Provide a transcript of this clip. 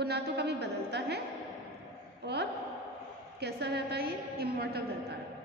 वो ना तो कभी बदलता है और कैसा रहता है, ये इमॉर्टल रहता है।